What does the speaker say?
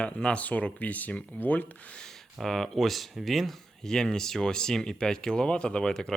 На 48 вольт. Ось він. Ємність його 7,5 кВт. Давайте.